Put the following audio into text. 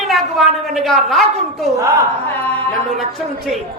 నాకు వాడివనగా రాకుంటూ నన్ను రక్షించి.